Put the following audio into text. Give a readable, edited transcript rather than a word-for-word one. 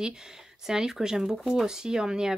C'est un livre que j'aime beaucoup aussi emmener.